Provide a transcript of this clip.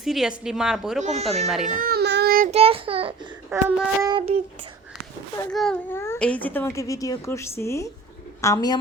Seriously মারবো এরকম তো আমি মারি না। এই যে তোমাকে ভিডিও করছি আমি।